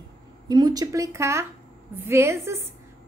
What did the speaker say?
E multiplicar vezes.